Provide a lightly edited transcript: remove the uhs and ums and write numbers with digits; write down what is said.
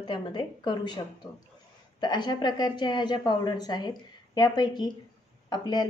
त्यामध्ये करू शकतो. तर अशा प्रकारच्या ह्या ज्या पावडर्स आहेत यापैकी आपल्याला.